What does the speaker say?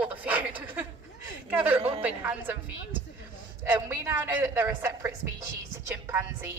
All the food. Gather it up in hands and feet. And we now know that there are separate species to chimpanzee.